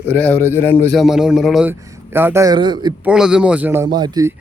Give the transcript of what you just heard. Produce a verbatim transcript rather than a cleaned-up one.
ഒരു ആവറേജ് ഒരു എൺപത് ശതമാനം തൊണ്ണൂറുള്ളത്. ആ ടയർ ഇപ്പോൾ ഉള്ളത് മോശമാണ്, അത് മാറ്റി.